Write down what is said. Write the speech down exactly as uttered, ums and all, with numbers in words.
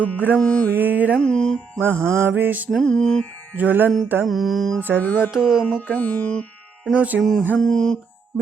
ఉగ్రం వీరం మహావిష్ణుం జ్వలంతం సర్వతోముఖం నృసింహం.